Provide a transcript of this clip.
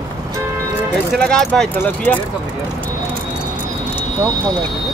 कैसे लगा भाई तिलापिया?